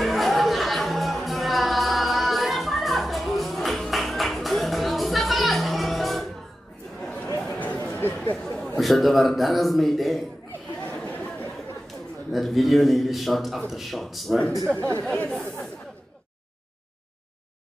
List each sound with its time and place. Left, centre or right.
0.0 s music: centre
7.5 s a sound: left
8.7 s a man's voice: centre
10.9 s chatter: left
11.9 s a man's voice: centre
14.7 s speech: centre